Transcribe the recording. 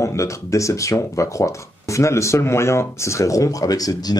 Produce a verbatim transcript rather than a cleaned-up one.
Notre déception va croître. Au final, le seul moyen, ce serait rompre avec cette dynamique.